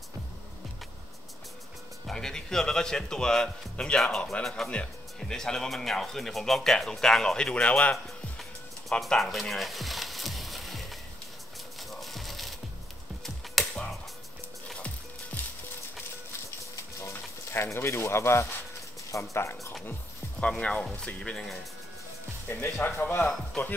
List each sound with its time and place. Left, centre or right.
2.0 s speech: centre
7.9 s music: centre
9.0 s frying: centre
12.0 s horse: centre
13.2 s music: centre
15.3 s music: left
17.0 s a sound: left
19.3 s speech: left
19.9 s music: centre
20.5 s speech: centre
22.5 s speech: left
23.2 s speech: centre